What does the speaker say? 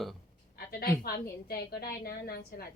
อาจจะได้ความเห็นใจก็ได้นะ นางฉลาด